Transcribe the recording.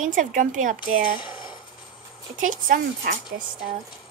Of jumping up there. It takes some practice though.